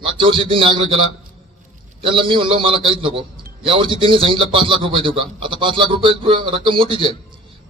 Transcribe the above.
मागच्या वर्षी त्यांनी आग्रह केला, त्यांना मी म्हणलो मला काहीच नको. यावर्षी त्यांनी सांगितलं 5 लाख रुपये देऊ का? आता 5 लाख रुपये रक्कम मोठीच आहे.